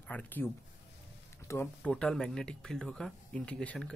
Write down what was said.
R cube. तो अब total magnetic field होगा इंटीग्रेशन।